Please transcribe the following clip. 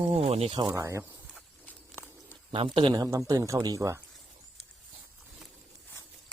นี่เข้าหลายครับ น้ำตื้นนะครับ น้ำตื้นเข้าดีกว่า